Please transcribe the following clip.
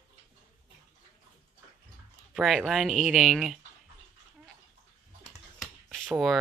Brightline eating for